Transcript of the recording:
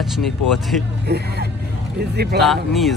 Srećni poti. Ta ni.